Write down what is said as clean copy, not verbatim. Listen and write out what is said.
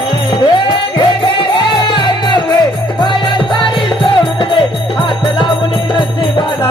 घे, घे, घे, घे, अर्णव घे, माया सारी सोडून दे, हात लावून नशिबाला.